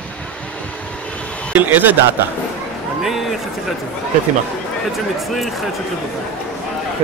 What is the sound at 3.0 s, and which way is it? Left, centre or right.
Speech, centre.